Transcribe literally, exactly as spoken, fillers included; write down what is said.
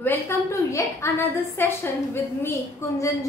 Welcome to yet another session with me, Kunjan.